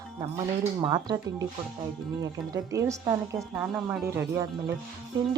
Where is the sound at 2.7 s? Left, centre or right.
Centre.